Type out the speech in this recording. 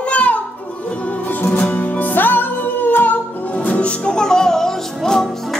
Loucos, são loucos como nós fomos.